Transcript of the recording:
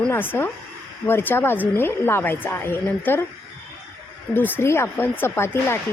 असं वरच्या बाजूने लावायचं आहे. नंतर दुसरी आपण चपाती लाटली.